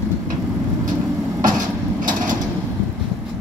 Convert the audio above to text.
(no speech)